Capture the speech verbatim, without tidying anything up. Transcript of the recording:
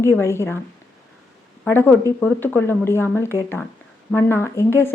வழிகிறான். படகோட்டி பொறுத்துக் கொள்ள முடியாமல் கேட்டான், மன்னா, எங்கே?